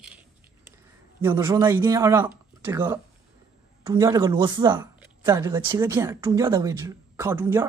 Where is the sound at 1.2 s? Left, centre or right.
Centre.